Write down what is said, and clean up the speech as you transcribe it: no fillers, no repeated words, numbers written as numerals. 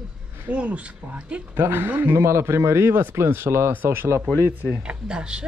Unul se poate. Da, numai la primărie v-ați plâns sau și la poliție? Da, și.